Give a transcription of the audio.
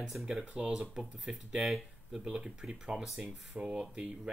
Get a close above the 50-day, they'll be looking pretty promising for the